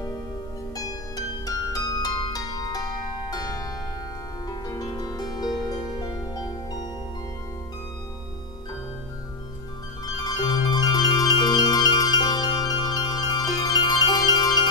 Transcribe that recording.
(no speech)